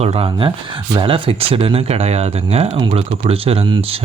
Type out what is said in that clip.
சொல்கிறாங்க. விலை ஃபிக்ஸ்டுன்னு கிடையாதுங்க. உங்களுக்கு பிடிச்சிருந்துச்சு.